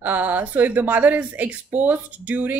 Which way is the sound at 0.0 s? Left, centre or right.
Right.